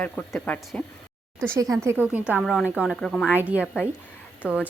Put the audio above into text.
করতে পারছে। তো সেখান থেকেও কিন্তু আমরা অনেকে অনেক রকম আইডিয়া পাই। তো।